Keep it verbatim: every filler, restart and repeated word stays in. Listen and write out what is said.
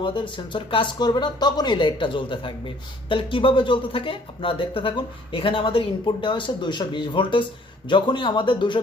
আমাদের সেন্সর কাজ করবে না, তখন এই লাইটটা জ্বলতে থাকবে। তাহলে কিভাবে জ্বলতে থাকে আপনারা দেখতে থাকুন। এখানে আমাদের ইনপুট দেওয়া হয়েছে দুইশো বিশ ভোল্টেজ। যখনই আমাদের দুইশো।